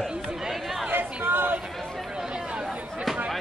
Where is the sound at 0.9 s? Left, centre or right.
Right.